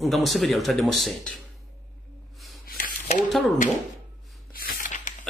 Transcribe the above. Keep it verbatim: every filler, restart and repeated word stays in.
Nga Museveni alutaddemu ssente. Olutalo luno.